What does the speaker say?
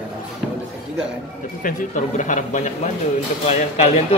Terlalu dekat juga kan. Tapi fans itu terlalu berharap banyak banget tuh untuk kalian tuh.